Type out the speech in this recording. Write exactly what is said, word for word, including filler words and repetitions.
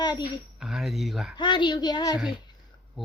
นาทีดิ เอาห้านาทีดีกว่า ห้านาทีโอเคห้านาที ใช่